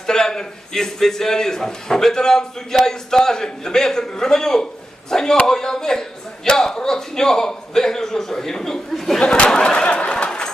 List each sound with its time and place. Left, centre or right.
0.1 s a man's voice: centre
9.3 s a man's voice: centre
9.6 s a sound: left